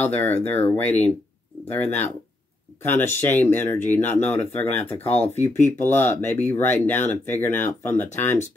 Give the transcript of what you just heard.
They're waiting. They're in that kind of shame energy, not knowing if they're going to have to call a few people up. Maybe you writing down and figuring out from the time